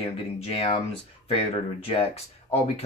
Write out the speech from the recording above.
Getting jams, failure to ejects, all because